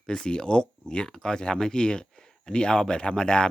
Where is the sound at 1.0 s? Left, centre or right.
Left.